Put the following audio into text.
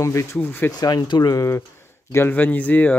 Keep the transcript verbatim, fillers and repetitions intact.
Enlevez tout, vous faites faire une tôle euh, galvanisée.